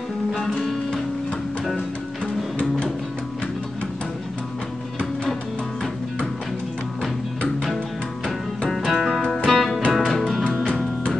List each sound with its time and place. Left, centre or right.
0.3 s music: centre
7.0 s music: centre
9.2 s music: centre
9.5 s music: centre